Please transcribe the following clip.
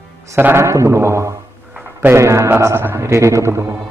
ស្រាយទំនាស់ពេលណាដោះស្រាយរឿងទំនាស់។